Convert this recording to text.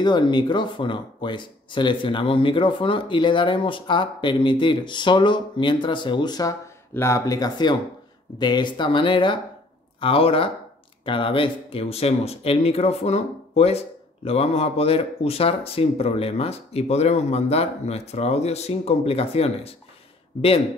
El micrófono, pues seleccionamos micrófono y le daremos a permitir solo mientras se usa la aplicación. De esta manera, ahora, cada vez que usemos el micrófono, pues lo vamos a poder usar sin problemas y podremos mandar nuestro audio sin complicaciones. Bien.